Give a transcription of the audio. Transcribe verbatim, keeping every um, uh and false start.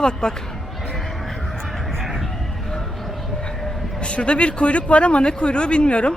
Bak bak. Şurada bir kuyruk var ama ne kuyruğu bilmiyorum.